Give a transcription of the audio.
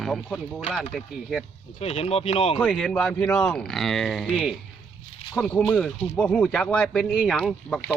ของคนโบราณแต่กี้เฮ็ด เคยเห็นบ่พี่น้อง เคยเห็นบ้านพี่น้อง เออ นี่ คนคู่มือบ่ฮู้จักว่าเป็นอีหยังบักโต